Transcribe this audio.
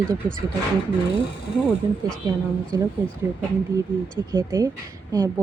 যে পুচকিটাকে নিয়ে ওর জন্য পেস্ট্রি আনা হয়েছিল, পেস্ট্রি ওখানে দিয়ে দিয়েছে খেতে।